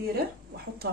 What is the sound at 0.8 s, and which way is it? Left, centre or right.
Speech, right.